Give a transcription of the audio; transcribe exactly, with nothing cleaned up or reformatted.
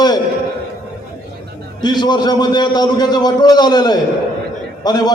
तीस वर्षामध्ये या तालुक्याचं वाटोळं झालेलं आहे आणि.